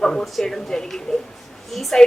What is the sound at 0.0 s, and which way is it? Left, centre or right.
A woman's voice, centre.